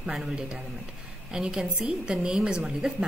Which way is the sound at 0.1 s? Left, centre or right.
Centre.